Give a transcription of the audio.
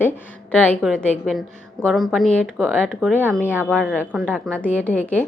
Try করে দেখবেন। গরম পানি অ্যাড করে আমি আবার এখন ঢাকনা দিয়ে ঢেকে।